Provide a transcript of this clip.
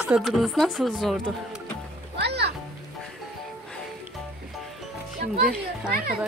Başladınız, nasıl zordu? Şimdi arkadaşlar.